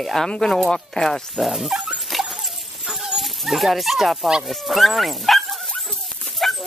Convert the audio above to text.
I'm going to walk past them. We got to stop all this crying.